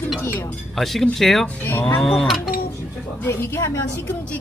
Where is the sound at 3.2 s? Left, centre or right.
Left.